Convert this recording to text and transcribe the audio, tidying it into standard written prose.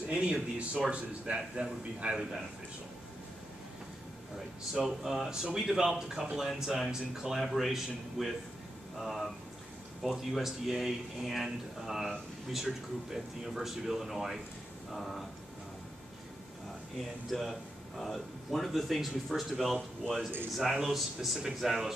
Any of these sources, that would be highly beneficial. All right, so we developed a couple enzymes in collaboration with both the USDA and research group at the University of Illinois. One of the things we first developed was a xylose-specific xylose.